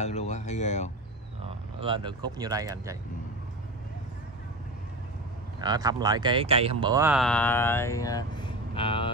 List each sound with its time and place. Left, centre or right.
0.0 s speech: left
1.8 s speech: centre
5.6 s speech: centre